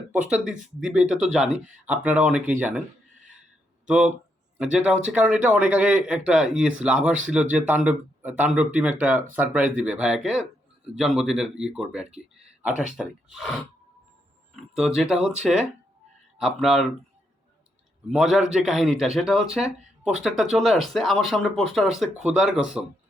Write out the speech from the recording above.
Poster দিবে এটা তো জানি, আপনারা অনেকেই জানেন। তো যেটা হচ্ছে, কারণ এটা অনেক আগে একটা ইয়ে ছিল, আভাস ছিল যে তাণ্ডব তাণ্ডব টিম একটা সারপ্রাইজ দিবে ভাইয়াকে, জন্মদিনের ইয়ে করবে আর কি, 28 তারিখ। তো যেটা হচ্ছে আপনার মজার যে কাহিনীটা, সেটা হচ্ছে পোস্টারটা চলে আসছে আমার সামনে, পোস্টার আসছে, খোদার কসম।